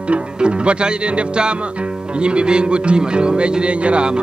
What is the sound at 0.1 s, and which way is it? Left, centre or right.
Speech, right.